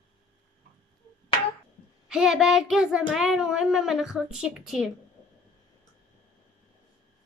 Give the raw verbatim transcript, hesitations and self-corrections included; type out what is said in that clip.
هي بقت جاهزة معانا، المهم ما نخلطش كتير.